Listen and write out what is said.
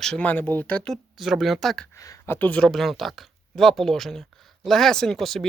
У мене було те тут зроблено так, а тут зроблено так. Два положення. Легесенько собі.